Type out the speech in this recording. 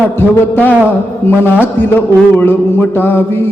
आठवता मनातील ओळ उमटावी.